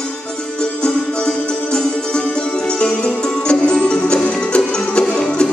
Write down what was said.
(no speech)